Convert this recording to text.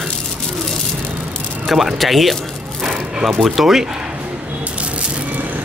Các bạn trải nghiệm vào buổi tối.